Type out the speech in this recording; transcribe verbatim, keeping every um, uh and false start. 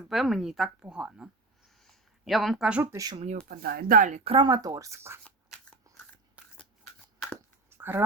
Мені і так погано. Я вам кажу те, що мені випадає. Далі, Краматорськ.